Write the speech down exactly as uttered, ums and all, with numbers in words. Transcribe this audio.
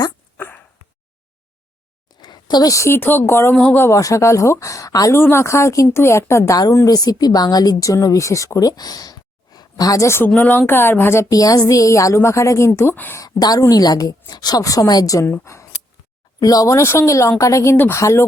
তবে শীত হোক, গরম হোক বা বর্ষাকাল হোক, আলুর মাখা কিন্তু একটা দারুণ রেসিপি বাঙালির জন্য বিশেষ করে। ভাজা শুকনো লঙ্কা আর ভাজা পেঁয়াজ দিয়ে এই আলু মাখাটা কিন্তু দারুণই লাগে সব সময়ের জন্য। লবণের সঙ্গে লঙ্কাটা কিন্তু ভালো।